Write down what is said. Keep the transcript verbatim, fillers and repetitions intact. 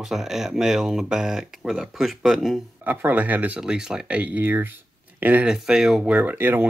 Also Atmel on the back with a push button. I probably had this at least like eight years, and it had failed where it only